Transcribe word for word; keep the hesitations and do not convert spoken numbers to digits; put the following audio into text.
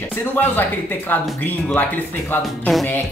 Você não vai usar aquele teclado gringo lá, aquele teclado de Mac.